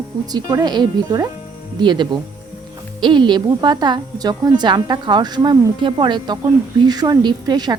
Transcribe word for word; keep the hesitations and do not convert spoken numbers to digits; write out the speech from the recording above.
কুচি করে এর ভিতরে দিয়ে দেব। এই লেবুর পাতা যখন জামটা খাওয়ার সময় মুখে পড়ে, তখন ভীষণ রিফ্রেশ।